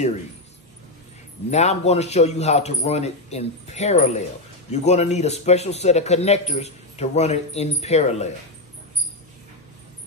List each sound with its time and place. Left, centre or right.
1.5 s a man's voice: left